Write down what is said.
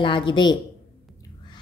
ಲಾಗಿದೆ.